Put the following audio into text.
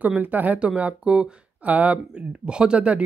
को मिलता है तो मैं आपको बहुत ज़्यादा।